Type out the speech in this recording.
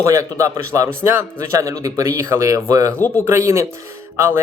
Як туди прийшла русня, звичайно, люди переїхали в глуб України, але.